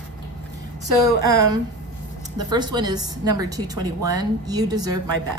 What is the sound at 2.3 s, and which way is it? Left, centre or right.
A woman's voice, centre.